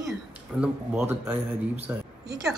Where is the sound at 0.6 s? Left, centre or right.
Centre.